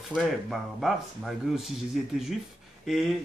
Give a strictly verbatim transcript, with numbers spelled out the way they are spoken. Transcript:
Frère Barabbas, malgré aussi Jésus était juif, et.